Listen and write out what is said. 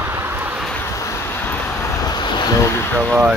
Logischerweise.